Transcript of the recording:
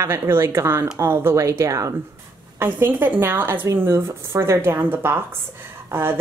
Haven't really gone all the way down. I think that now as we move further down the box,